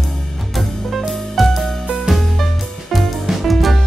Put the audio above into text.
(no speech)